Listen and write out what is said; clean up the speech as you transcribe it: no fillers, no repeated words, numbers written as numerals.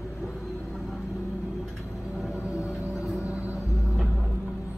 (no speech)